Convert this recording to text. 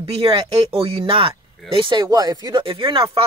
Be here at 8 or you not. Yeah. They say what? If you're not